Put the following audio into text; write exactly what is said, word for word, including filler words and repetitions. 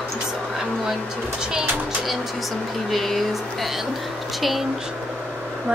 So I'm going to change into some P Js and change.